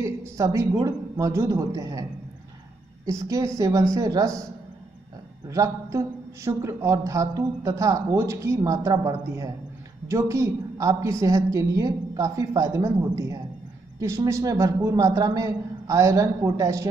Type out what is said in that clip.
सभी गुण मौजूद होते हैं। इसके सेवन से रस, रक्त, शुक्र और धातु तथा ओज की मात्रा बढ़ती है, जो कि आपकी सेहत के लिए काफ़ी फ़ायदेमंद होती है। किशमिश में भरपूर मात्रा में आयरन, पोटेशियम।